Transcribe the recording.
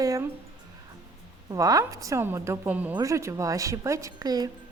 Вам в цьому допоможуть ваші батьки.